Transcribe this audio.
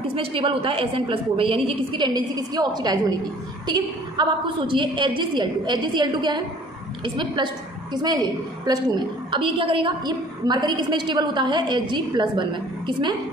किसमें स्टेबल होता है? Sn +4 में, यानी ये किसकी टेंडेंसी किसकी है? ऑक्सीडाइज होने की, ठीक है। अब आपको सोचिए HgCl2, HgCl2 क्या है? इसमें प्लस किसमें है ये? +2 में। अब ये क्या करेगा? ये मरकरी किसमें स्टेबल होता है? Hg +1 में। किसमें?